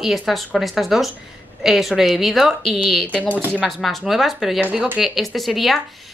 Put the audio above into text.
Y con estas dos he sobrevivido y tengo muchísimas más nuevas, pero ya os digo que este sería